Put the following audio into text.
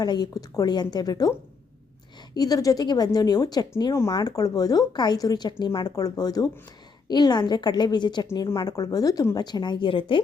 ಆಗಿ ಕುತ್ಕೊಳ್ಳಿ ಅಂತೇಳ್ಬಿಟ್ಟು. ಇದ್ರ ಜೊತೆಗೆ ಬಂದು ನೀವು ಚಟ್ನಿನೂ ಮಾಡ್ಕೊಳ್ಬೋದು, ಕಾಯಿ ತುರಿ ಚಟ್ನಿ ಮಾಡ್ಕೊಳ್ಬೋದು, ಇಲ್ಲಾಂದರೆ ಕಡಲೆ ಬೀಜ ಚಟ್ನಿನೂ ಮಾಡ್ಕೊಳ್ಬೋದು. ತುಂಬ ಚೆನ್ನಾಗಿರುತ್ತೆ.